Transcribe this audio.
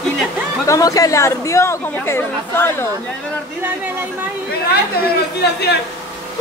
Como que le ardió, como que solo. Ya me la imagino. Mira, este, pero así, así.